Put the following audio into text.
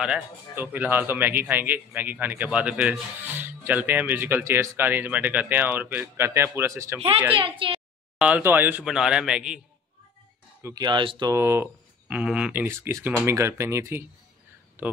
रहा है। तो फिलहाल तो मैगी खाएंगे, मैगी खाने के बाद फिर चलते हैं, म्यूजिकल चेयर्स का अरेंजमेंट करते हैं और फिर करते हैं पूरा सिस्टम की तैयारी। फिलहाल तो आयुष बना रहा है मैगी, क्योंकि आज तो इसकी मम्मी घर पे नहीं थी। तो।